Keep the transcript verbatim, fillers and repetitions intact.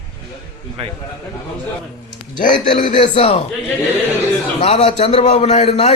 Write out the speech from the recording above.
Jai Telugu Desam. Nara Chandrababu Naidu Nayaka.